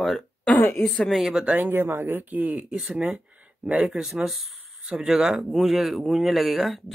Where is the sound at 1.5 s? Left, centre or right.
Right.